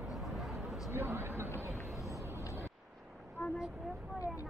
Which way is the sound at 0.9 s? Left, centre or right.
Right.